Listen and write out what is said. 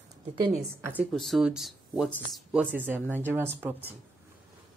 The thing is, Atiku sold what is Nigerian's property.